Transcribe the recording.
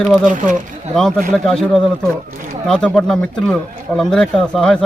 ఆశీర్వాదాలతో, గ్రామ పెద్దల ఆశీర్వాదాలతో, నాతో పాటు నా మిత్రులు వాళ్ళందరి యొక్క సహాయ.